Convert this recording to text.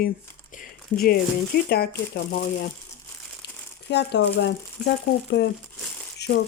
9. I takie to moje kwiatowe zakupy. Przy